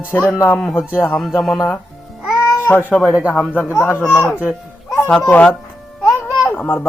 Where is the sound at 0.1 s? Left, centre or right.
Left.